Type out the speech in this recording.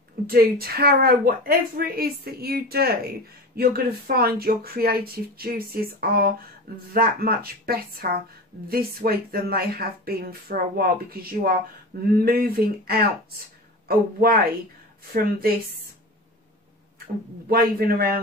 do tarot, whatever it is that you do, you're going to find your creative juices are that much better this week than they have been for a while, because you are moving out away from this waving around.